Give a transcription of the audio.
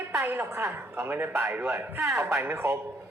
ไปหรอกค่ะ เขาไม่ได้ไปด้วย ค่ะ เขาไปไม่ครบ